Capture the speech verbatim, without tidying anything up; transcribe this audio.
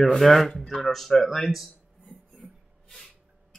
Zero there, we can do our straight lines.